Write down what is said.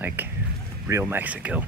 Like real Mexico.